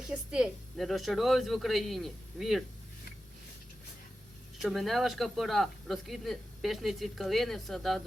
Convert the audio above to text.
Захистить. Не розчаровуйсь в Україні, вір, що мине важка пора, розквітне пишний цвіт калини в садах.